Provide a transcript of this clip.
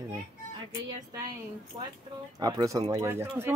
Aquella está en 4. Ah, pero eso no hay allá.